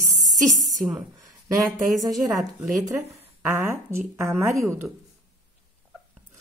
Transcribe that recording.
Né? Até exagerado. Letra A de Amarildo.